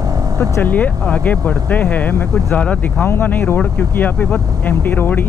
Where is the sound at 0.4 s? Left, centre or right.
Left.